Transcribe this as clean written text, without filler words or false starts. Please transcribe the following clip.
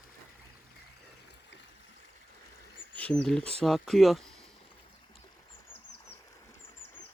Şimdilik su akıyor.